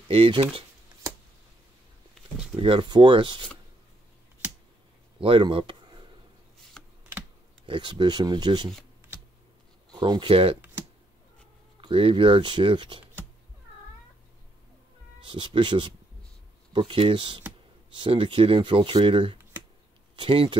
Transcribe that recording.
Agent. We got a forest. Light 'em up. Exhibition Magician. Chrome Cat. Graveyard Shift. Suspicious Bookcase. Syndicate Infiltrator. Tainted.